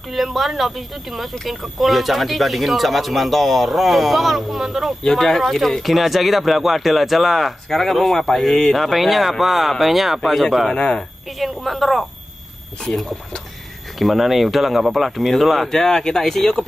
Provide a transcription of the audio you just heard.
Dilemparin habis itu dimasukin ke kolam. Ya jangan dibandingin sama Jumantoro. Coba kalau Kumantoro. Ya udah gini. Gini aja, kita berlaku adil aja lah. Sekarang kamu mau ngapain? Nah, pengennya apa? Pengennya apa coba? Gimana? Isiin Kumantoro. Isiin Kumantoro. Gimana nih? Udahlah, nggak apa-apa lah, demi itu lah. Udah, kita isi yuk ke.